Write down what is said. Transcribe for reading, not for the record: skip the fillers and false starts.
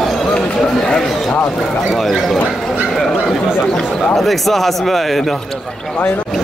الله يبارك. يعطيك الصحة إسماعيل.